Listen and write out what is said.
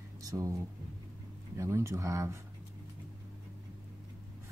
So we are going to have